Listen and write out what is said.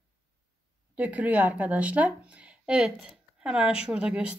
Dökülüyor arkadaşlar. Evet, hemen şurada göstereyim.